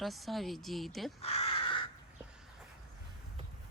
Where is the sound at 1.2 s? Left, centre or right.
Left.